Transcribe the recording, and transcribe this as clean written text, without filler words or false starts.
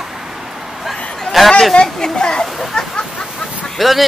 I like this. Because